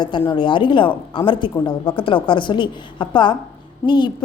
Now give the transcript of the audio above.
தன்னுடைய அருகில் அமர்த்தி கொண்டு அவர் பக்கத்தில் உட்கார சொல்லி, அப்பா நீ